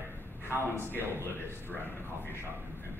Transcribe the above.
how unscalable it is to run a coffee shop in